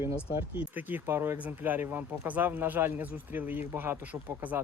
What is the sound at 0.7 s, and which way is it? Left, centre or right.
Speech, centre.